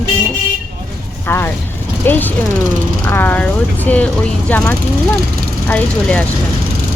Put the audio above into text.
কিনে। আর হচ্ছে ওই জামা কিনলাম আর এই চলে আসলাম।